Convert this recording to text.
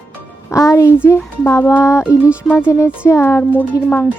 আর এই যে বাবা ইলিশ মাছ এনেছে আর মুরগির মাংস।